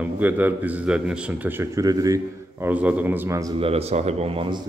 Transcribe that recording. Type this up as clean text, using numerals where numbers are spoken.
Bu qədər. Bizi izlədiyiniz üçün təşəkkür edirik. Arzuladığınız mənzillərə sahib olmanızı.